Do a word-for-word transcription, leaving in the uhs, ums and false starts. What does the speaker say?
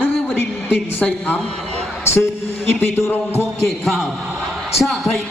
นฤบดินทร์ปิ่นสยาม สื่ออิปิตุรงค์คงเขตขาม ชาติไทย